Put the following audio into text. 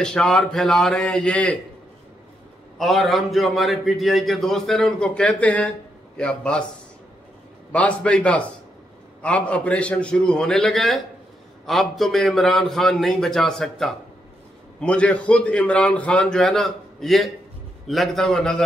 शार फैला रहे हैं ये। और हम जो हमारे पीटीआई के दोस्त हैं ना, उनको कहते हैं कि अब बस बस भाई बस, अब ऑपरेशन शुरू होने लगा है, अब तुम्हें इमरान खान नहीं बचा सकता। मुझे खुद इमरान खान जो है ना ये लगता हुआ नजर।